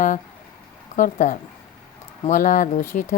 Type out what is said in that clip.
करतात. मला दोषी.